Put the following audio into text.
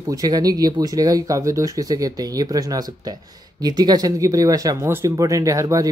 पूछेगा नहीं, ये पूछ लेगा कि काव्य दोष किसे कहते हैं, ये प्रश्न आ सकता है। गीतिका छंद की परिभाषा मोस्ट इंपोर्टेंट है, हर बार।